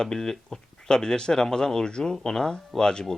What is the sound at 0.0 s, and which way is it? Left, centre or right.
Speech, centre.